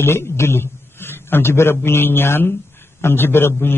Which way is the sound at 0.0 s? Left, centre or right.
Left.